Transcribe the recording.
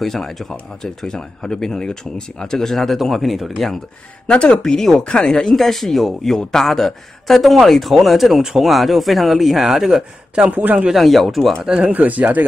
推上来就好了啊，这里推上来，它就变成了一个虫形啊。这个是它在动画片里头这个样子。那这个比例我看了一下，应该是有搭的。在动画里头呢，这种虫啊就非常的厉害啊，这个这样扑上去这样咬住啊，但是很可惜啊，这个。